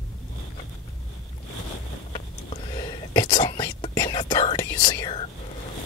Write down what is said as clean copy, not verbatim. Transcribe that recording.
It's only in the 30s here.